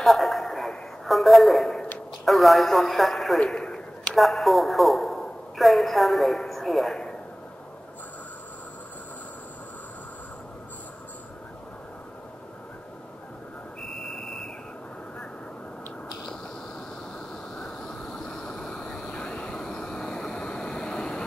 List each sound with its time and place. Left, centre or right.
0.0 s a sound: centre
2.2 s speech: centre
3.3 s a man's voice: centre
4.1 s a woman's voice: centre
13.9 s a sound: centre
17.6 s vehicle: centre